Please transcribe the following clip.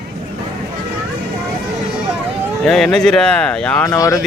ஏன் என்ன செய்ற? யானை வருது.